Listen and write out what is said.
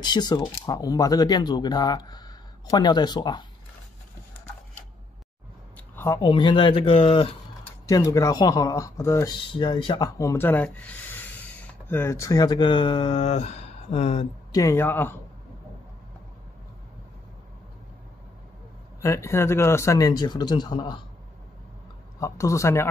70欧啊。我们把这个电阻给它换掉再说啊。好，我们现在这个电阻给它换好了啊，把它洗一下啊，我们再来测一下这个电压啊。哎，现在这个3点几伏都正常的啊，好，都是3.2。